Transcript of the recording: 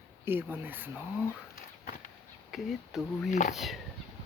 І вони знов квітують.